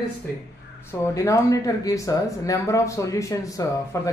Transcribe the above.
Is 3. So denominator gives us number of solutions for the